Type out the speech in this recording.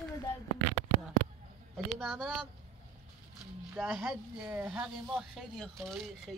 علی مامرم در حد حق ما خیلی خیلی.